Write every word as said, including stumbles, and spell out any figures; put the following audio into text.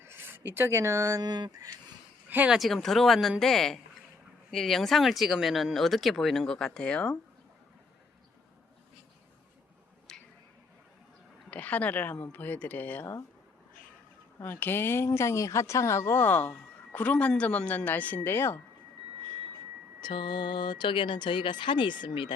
이쪽에는 해가 지금 들어왔는데 영상을 찍으면은 어둡게 보이는 것 같아요. 하늘을 한번 보여드려요. 굉장히 화창하고 구름 한 점 없는 날씨인데요. 저쪽에는 저희가 산이 있습니다.